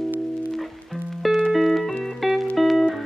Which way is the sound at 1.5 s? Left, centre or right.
Centre.